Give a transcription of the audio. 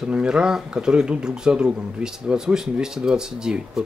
Это номера, которые идут друг за другом. 228, 229.